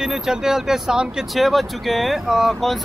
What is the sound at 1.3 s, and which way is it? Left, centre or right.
Speech, centre.